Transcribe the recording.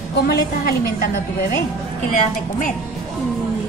¿Cómo le estás alimentando a tu bebé? ¿Qué le das de comer?